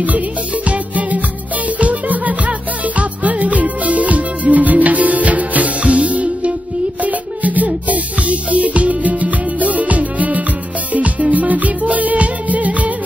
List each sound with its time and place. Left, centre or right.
0.7 s music: right
7.0 s music: right